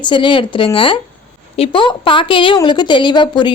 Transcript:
சைட்லையும் எடுத்துருங்க. இப்போது பார்க்கையிலேயே உங்களுக்கு தெளிவாக புரியும்.